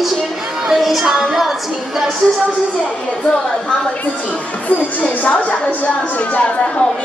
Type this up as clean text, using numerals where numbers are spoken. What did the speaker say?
群非常热情的师兄师姐也做了他们自己自制小小的实浪水窖在后面。